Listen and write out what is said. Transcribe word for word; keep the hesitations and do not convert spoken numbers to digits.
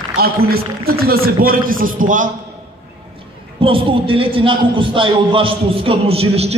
Ако не смятате да се борите с това, просто отделете няколко стаи от вашето оскъдно жилище.